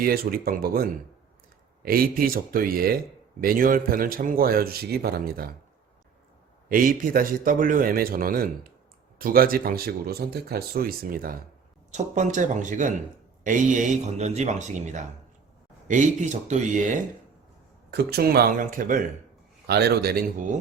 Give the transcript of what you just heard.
조립 방법은 AP 적도위의 매뉴얼 편을 참고하여 주시기 바랍니다. AP-WM의 전원은 두 가지 방식으로 선택할 수 있습니다. 첫 번째 방식은 AA 건전지 방식입니다. AP 적도위의 극축 망원경 캡을 아래로 내린 후